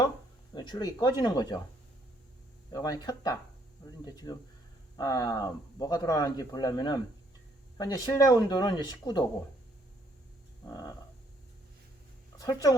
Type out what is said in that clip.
출력이 꺼지는 거죠. 여관이 켰다. 그래서 이제 지금 뭐가 돌아가는지 보려면은 현재 실내 온도는 이제 19도고 설정.